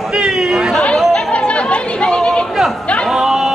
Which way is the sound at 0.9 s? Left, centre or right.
Left.